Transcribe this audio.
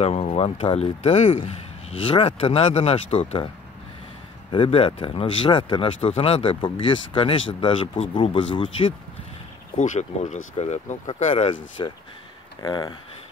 Там в Анталии. Да жрать-то надо на что-то. Ребята, ну жрать-то на что-то надо. Если, конечно, даже пусть грубо звучит, кушать, можно сказать. Ну, какая разница?